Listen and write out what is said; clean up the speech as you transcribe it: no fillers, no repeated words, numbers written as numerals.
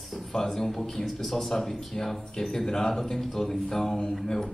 Fazer um pouquinho, o pessoal sabe que é pedrada o tempo todo, então, meu.